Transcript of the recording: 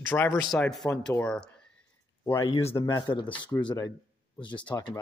Driver's side front door, where I use the method of the screws that I was just talking about.